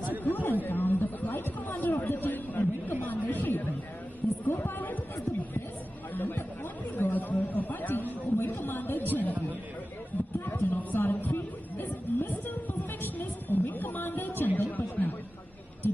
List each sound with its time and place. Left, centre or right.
0.2 s chatter: left
4.5 s a sound: left
6.1 s chatter: left
7.0 s chatter: left
10.4 s music: left
13.0 s a sound: left